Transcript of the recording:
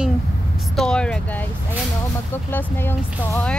Store, guys. Ayan oh, magko-close na yung store.